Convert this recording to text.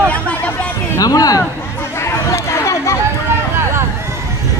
Nah, mulai.